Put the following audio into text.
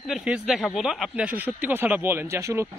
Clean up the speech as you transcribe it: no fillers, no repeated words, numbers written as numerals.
আপনার ফেস দেখাবো না, আপনি আসলে সত্যি কথাটা বলেন যে আসলে।